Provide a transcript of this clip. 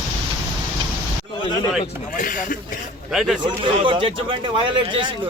Judgement violate చేసిండు.